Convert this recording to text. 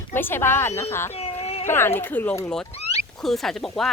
ไม่ใช่บ้านนะคะ ข้างหลังนี้คือโรงรถ คือสาจะบอกว่า